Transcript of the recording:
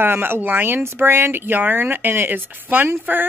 Lions brand yarn, and it is Fun Fur.